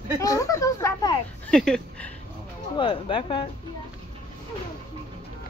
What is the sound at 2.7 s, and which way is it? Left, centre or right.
Speech, centre.